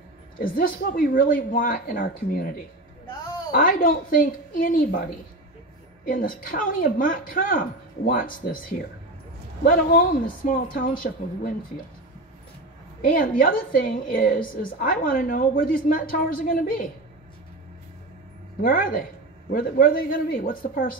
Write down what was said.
Is this what we really want in our community? No. I don't think anybody in the county of Montcalm wants this here, let alone the small township of Winfield. And the other thing is I want to know where these Met towers are going to be. Where are they? Where are they going to be? What's the parcel?